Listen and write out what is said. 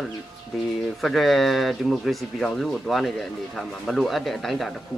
ဒီ Federal Democracy ပြည်ထောင်စုကိုတွားနေတဲ့အနေအထားမှာမလိုအပ်တဲ့အတိုင်းအတာတစ်ခု။